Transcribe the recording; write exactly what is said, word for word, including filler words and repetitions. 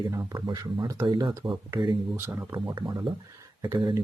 ನಾನು ಪ್ರಮೋಷನ್ ಮಾಡ್ತಾ ಇಲ್ಲ ಅಥವಾ ಟ್ರೇಡಿಂಗ್ಗೂ ಸಹ ನಾನು ಪ್ರಮೋಟ್ ಮಾಡಲ್ಲ. ಯಾಕಂದರೆ ನೀವು.